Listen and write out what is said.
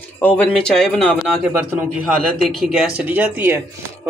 Oven में चाय बना बना के बर्तनों की हालत देखी, गैस चली जाती है।